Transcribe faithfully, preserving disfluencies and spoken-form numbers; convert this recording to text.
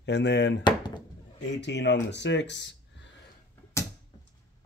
And then eighteen on the six.